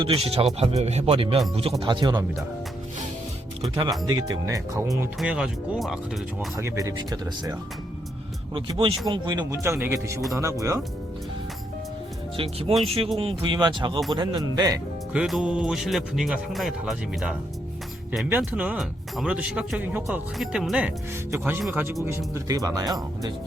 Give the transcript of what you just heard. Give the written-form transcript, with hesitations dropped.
듯이 작업해버리면 무조건 다 튀어나옵니다. 그렇게 하면 안 되기 때문에 가공을 통해 가지고 아크릴을 정확하게 매립시켜 드렸어요. 그리고 기본 시공 부위는 문짝 4개, 대시보드 하나고요. 지금 기본 시공 부위만 작업을 했는데 그래도 실내 분위기가 상당히 달라집니다. Ambient는 아무래도 시각적인 효과가 크기 때문에 관심을 가지고 계신 분들이 되게 많아요. 근데